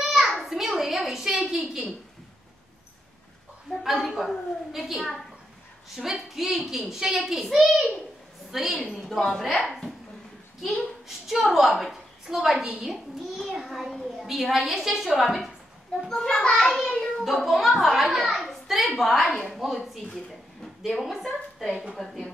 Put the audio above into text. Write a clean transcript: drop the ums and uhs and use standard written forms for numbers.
Сміливий. Ще який кінь? Андрійко, який? Швидкий кінь. Ще який? Сильний. Сильний, добре. Кінь що робить? Слова дії. Бігає. Бігає. Ще що робить? Допомагає людям. Допомагає. Стрибає. Молодці діти. Дивимося третю картинку.